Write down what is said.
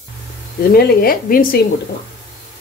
இது மேலேயே பீன்ஸையும் போட்டுக்கலாம்.